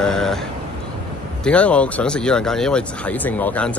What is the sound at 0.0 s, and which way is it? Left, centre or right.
Vehicle, centre.